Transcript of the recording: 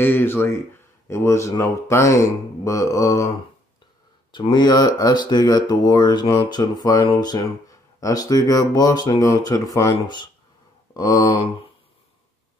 Like it wasn't no thing, but to me, I still got the Warriors going to the finals, and I still got Boston going to the finals.